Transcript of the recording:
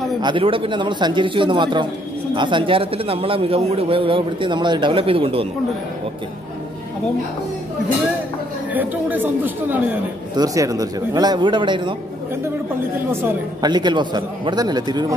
അതിലൂടെ പിന്നെ നമ്മൾ സഞ്ചരിച്ചു എന്ന് മാത്രം. ആ സഞ്ചാരത്തിൽ നമ്മളെ മികവും കൂടി ഉപയോഗപ്പെടുത്തി നമ്മളത് ഡെവലപ്പ് ചെയ്ത് കൊണ്ടുവന്നു. ഓക്കെ. അപ്പം ഇതിന് ഏറ്റവും കൂടുതൽ സന്തുഷ്ടനാണ് ഞാൻ. തീർച്ചയായിട്ടും തീർച്ചയായിട്ടും. നിങ്ങളെ വീട് എവിടെയായിരുന്നു? എന്റെ വീട് പള്ളിക്കൽ ബസാറ്. പള്ളിക്കൽ ബസാർ ഇവിടെ തന്നെയല്ലേ? തിരൂർ.